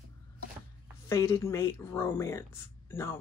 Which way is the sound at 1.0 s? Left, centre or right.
Centre.